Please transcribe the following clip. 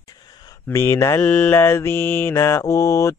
من الذين أوتوا.